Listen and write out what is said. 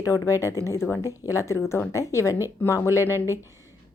Road బయట తిని ఇదిగోండి ఇలా తిరుగుతూ ఉంటాయి. ఇవన్నీ మామూలేనండి.